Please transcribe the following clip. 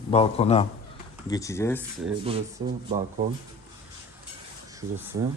Balkona geçeceğiz. Burası balkon. Şurası.